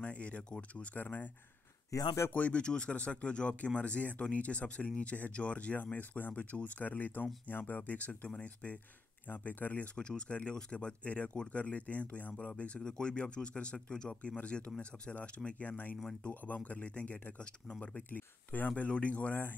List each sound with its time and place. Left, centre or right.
0.0 s speech: left
0.9 s speech: left
1.9 s speech: left
2.3 s speech: left
9.9 s speech: centre